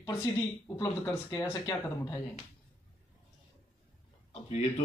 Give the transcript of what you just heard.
प्रसिद्धि उपलब्ध कर सके, ऐसे क्या कदम उठाए जाएंगे? अब ये तो।